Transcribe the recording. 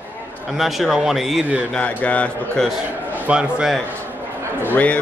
I'm not sure if I want to eat it or not, guys, because fun fact, red